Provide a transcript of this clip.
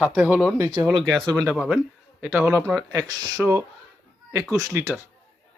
সাথে হলো নিচে হলো গ্যাস ওভেনটা পাবেন। এটা হলো আপনার 121 লিটার।